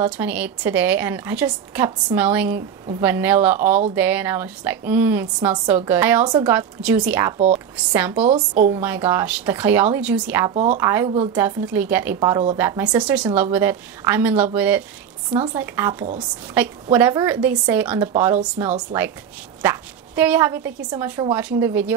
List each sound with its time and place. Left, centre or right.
0.0 s a woman's voice: centre
7.3 s speech: right
7.7 s a woman's voice: centre
8.3 s speech: right
8.7 s a woman's voice: centre
10.5 s speech: right
10.8 s a woman's voice: centre